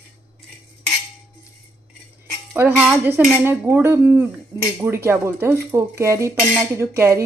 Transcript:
और हाँ, जैसे मैंने गुड़ क्या बोलते हैं उसको, कैरी पन्ना की जो कैरी।